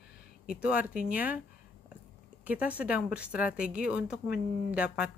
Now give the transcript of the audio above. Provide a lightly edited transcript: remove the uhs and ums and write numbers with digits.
Itu artinya kita sedang berstrategi untuk mendapatkan.